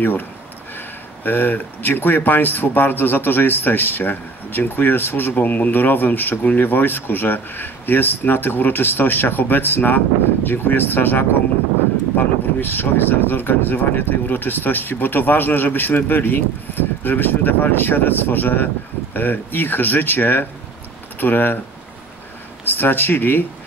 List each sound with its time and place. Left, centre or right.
0.0 s speech: left
22.7 s speech: left